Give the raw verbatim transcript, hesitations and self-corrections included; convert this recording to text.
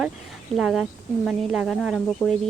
লাগা মানে লাগানো আরম্ভ করে দিই।